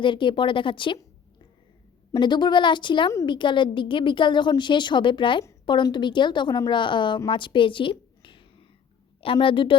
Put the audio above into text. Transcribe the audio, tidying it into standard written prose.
আপনাদেরকে পরে দেখাচ্ছি। মানে দুপুরবেলা আসছিলাম, বিকালের দিকে, বিকাল যখন শেষ হবে প্রায় পরন্ত বিকেল, তখন আমরা মাছ পেয়েছি। আমরা দুটো।